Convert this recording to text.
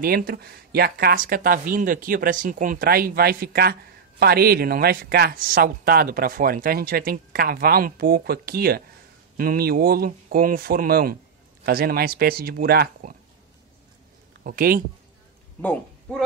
Dentro e a casca tá vindo aqui para se encontrar e vai ficar parelho, não vai ficar saltado para fora. Então a gente vai ter que cavar um pouco aqui, ó, no miolo com o formão, fazendo uma espécie de buraco, ok? Bom, por